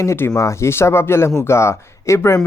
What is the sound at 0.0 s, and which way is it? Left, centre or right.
Speech, left.